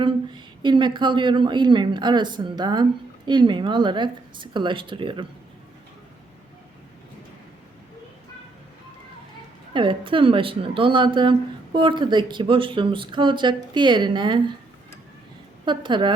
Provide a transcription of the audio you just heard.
İlmek alıyorum. İlmeğimin arasından ilmeğimi alarak sıkılaştırıyorum. Evet, tığın başını doladım. Bu ortadaki boşluğumuz kalacak. Diğerine batarak.